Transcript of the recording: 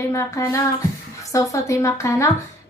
قناة حفصة وفاطمة قناة.